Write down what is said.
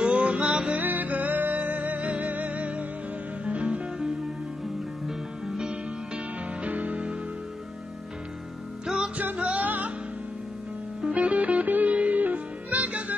Oh, my baby. Don't you know? Bigger.